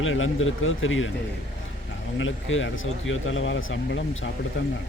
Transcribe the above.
இழந்திருக்கிறது தெரியுது. அவங்களுக்கு அரசு உத்தியோகத்தால் வர சம்பளம் சாப்பிடத்தான் காணும்.